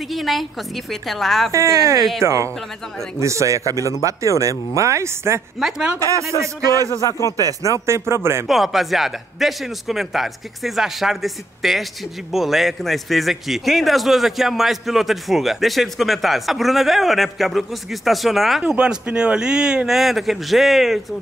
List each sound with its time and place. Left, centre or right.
0.1 s a man's voice: centre
1.5 s speech: right
2.0 s a man's voice: centre
2.2 s speech: right
5.6 s a man's voice: centre
7.0 s speech: left
7.4 s speech: right
8.5 s a man's voice: centre